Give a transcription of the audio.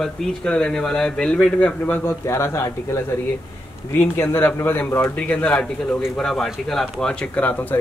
Peach colour रहने वाला है। वेलवेट में अपने पास बहुत प्यारा सा आर्टिकल है सर। ये ग्रीन के अंदर अपने पास एम्ब्रॉयडरी के अंदर आर्टिकल हो गया। एक बार आप आर्टिकल आपको और चेक कराता हूँ सर।